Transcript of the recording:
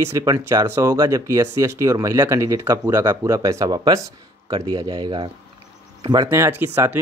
Fees refund 400 होगा, जबकि SC ST और महिला कैंडिडेट का पूरा का पूरा पैसा वापस कर दिया जाएगा। बढ़ते हैं आज की सातवीं।